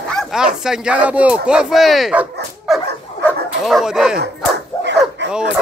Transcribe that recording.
أحسن جلبه كوفي. هو ده هو ده.